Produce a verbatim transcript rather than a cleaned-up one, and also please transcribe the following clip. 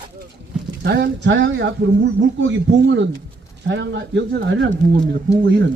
자양, 자양의 앞으로 물, 물고기 붕어는 자양, 영천 아리랑 붕어입니다. 붕어 이름.